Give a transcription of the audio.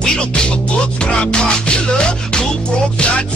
We don't give a fuck, Strap pop killer, move wrong side.